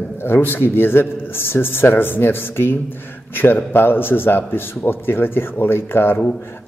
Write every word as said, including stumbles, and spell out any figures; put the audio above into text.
Ruský vědec Srezněvský čerpal ze zápisů od těchto olejkárů.